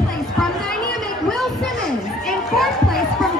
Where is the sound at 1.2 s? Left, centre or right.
Centre.